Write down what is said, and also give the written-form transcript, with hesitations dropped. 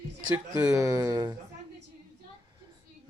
Çıktı.